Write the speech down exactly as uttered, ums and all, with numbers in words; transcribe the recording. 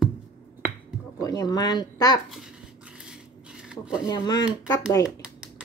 Pokoknya mantap. Pokoknya mantap baik.